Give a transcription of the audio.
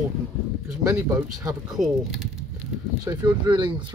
Important because many boats have a core. So if you're drilling